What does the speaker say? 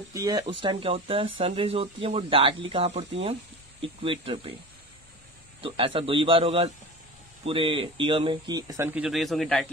होती है उस टाइम क्या होता है, सन रेज होती है वो डायरेक्टली कहाँ पड़ती हैं, इक्वेटर पे। तो ऐसा दो ही बार होगा पूरे ईयर में कि सन की जो रेज होंगी डायरेक्टली।